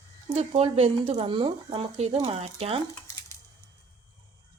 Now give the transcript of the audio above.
ഇതിപ്പോൾ വെന്ത് വന്നു. നമുക്കിത് മാറ്റാം.